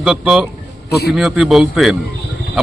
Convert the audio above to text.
দত্ত প্রতিনিয়তই বলতেন।